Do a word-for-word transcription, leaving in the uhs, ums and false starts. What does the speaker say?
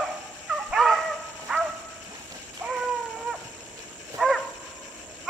(no speech)